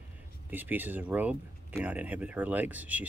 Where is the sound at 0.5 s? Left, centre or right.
Centre.